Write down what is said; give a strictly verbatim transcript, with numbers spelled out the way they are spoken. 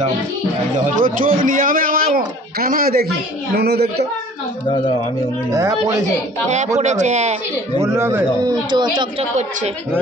ও চোখ নিয়ে আমি আমার কানা দেখি নুনু দেখতো। দাদা আমি হ্যাঁ পড়েছে, হ্যাঁ পড়েছে, হ্যাঁ বললে হবে। হুম, চকচক করছে।